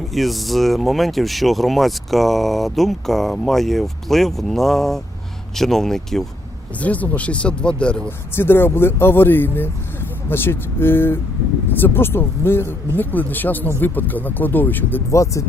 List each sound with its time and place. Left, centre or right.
0.1 s speech: centre
6.8 s speech: left
8.4 s speech: left
15.1 s speech: left